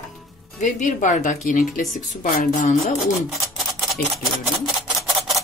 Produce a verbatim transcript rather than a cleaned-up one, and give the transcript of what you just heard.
Ve bir bardak yine klasik su bardağında un ekliyorum.